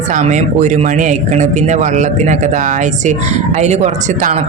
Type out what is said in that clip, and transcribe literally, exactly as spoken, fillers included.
സമയം ഒരു മണി ആയിക്കണ്. പിന്നെ വെള്ളത്തിനൊക്കെ ദാഹിച്ച് അതിൽ കുറച്ച് തണുത്ത.